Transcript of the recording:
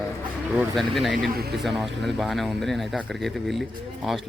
Roads అనేది 1957 hostel అనేది బాగానే ఉంది. నేనైతే అక్కడికైతే వెళ్ళి హాస్టల్.